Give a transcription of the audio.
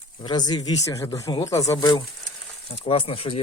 В разів 8 вже до молота забив. Класно, що є.